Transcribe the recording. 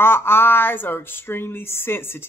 Our eyes are extremely sensitive.